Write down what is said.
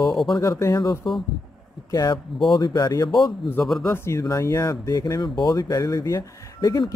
Open करते हैं दोस्तों। कैप बहुत ही प्यारी है, बहुत ज़बरदस्त चीज़ बनाई है, देखने में बहुत ही प्यारी लगती है। लेकिन।